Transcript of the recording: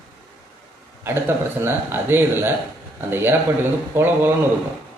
அடுத்த பிரச்சனை, அதே இதில் அந்த இறப்பட்டி வந்து கொல கொலன்னு இருக்கும்.